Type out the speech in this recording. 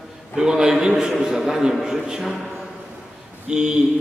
Było największym zadaniem życia i